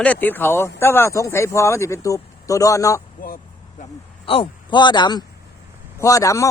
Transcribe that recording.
เลยติดเขา แต่ว่าสงสัยพ่อมันสิเป็นตัวดอนเนาะ เอ้า พ่อดำ พ่อดำมา